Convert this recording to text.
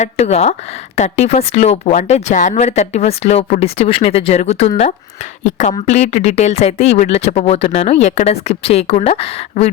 కరెక్ట్గా 31 లోపు, అంటే జనవరి 31 లోపు డిస్ట్రిబ్యూషన్ అయితే జరుగుతుందా? ఈ కంప్లీట్ డీటెయిల్స్ అయితే ఈ వీడియోలో చెప్పబోతున్నాను. ఎక్కడ స్కిప్ చేయకుండా వీడియో.